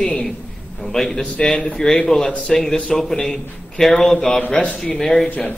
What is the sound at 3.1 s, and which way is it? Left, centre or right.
Speech, left.